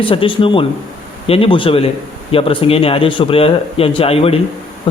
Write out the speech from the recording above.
सतीश नुमोल यांनी भूषविले. या प्रसंगी न्यायाधीश सुप्रिया यांचे आईवडील.